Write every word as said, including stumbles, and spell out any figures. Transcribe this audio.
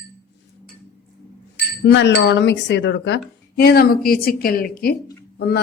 നല്ലോണം മിക്സ് ചെയ്ത് കൊടുക്കുക. ഇനി നമുക്ക് ഈ ചിക്കനിലേക്ക് ഒന്ന്.